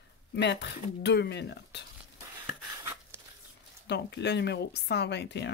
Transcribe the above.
Mettre 2 minutes. Donc, le numéro 121.